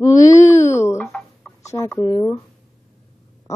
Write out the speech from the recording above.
Glue. It's not glue.